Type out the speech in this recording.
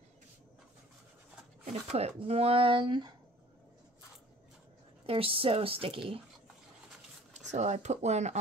I'm going to put one. They're so sticky. So I put one